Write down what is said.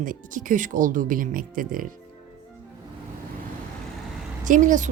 İki köşk olduğu bilinmektedir. Cemile.